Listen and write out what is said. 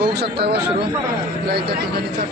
बघू शकता वासरू गाय त्या ठिकाणी.